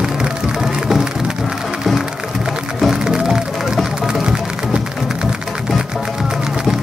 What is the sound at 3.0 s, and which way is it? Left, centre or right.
Music, centre.